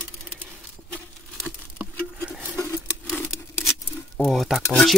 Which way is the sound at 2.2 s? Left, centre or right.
Centre.